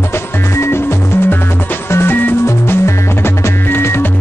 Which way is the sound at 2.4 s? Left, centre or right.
Left.